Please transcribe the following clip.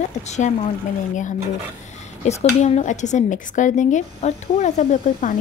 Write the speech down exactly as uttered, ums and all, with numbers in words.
अच्छे अमाउंट में लेंगे हम लोग। इसको भी हम लोग अच्छे से मिक्स कर देंगे और थोड़ा सा बिल्कुल पानी।